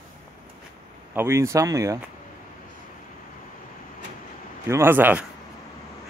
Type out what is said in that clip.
Ha bu insan mı ya? Yılmaz abi.